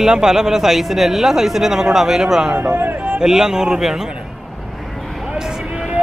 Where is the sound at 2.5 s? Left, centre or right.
Right.